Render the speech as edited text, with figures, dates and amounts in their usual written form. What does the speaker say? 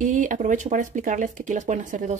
Y aprovecho para explicarles que aquí las pueden hacer de dos